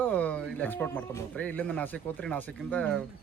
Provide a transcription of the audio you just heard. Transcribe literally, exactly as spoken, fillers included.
ಇಲ್ಲಿ ಎಕ್ಸ್ಪೋರ್ಟ್ ಮಾಡ್ಕೊಂಡು ಹೋಗ್ರಿ. ಇಲ್ಲಿಂದ ನಾಸಿಕ್ ಹೋತ್ರಿ, ನಾಸಿಕಿಂದ.